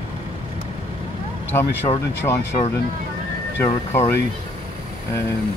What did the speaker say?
Tommy Sheridan, Sean Sheridan, Gerard Curry,